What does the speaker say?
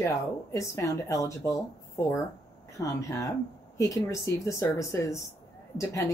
Joe is found eligible for ComHab, he can receive the services depending